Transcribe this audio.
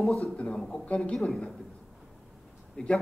モスっていうのがもう国会の議論になってるんです。逆